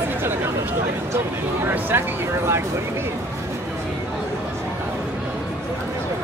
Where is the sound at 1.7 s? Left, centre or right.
Right.